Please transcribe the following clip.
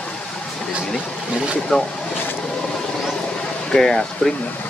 នេះគេដកកែអា spring។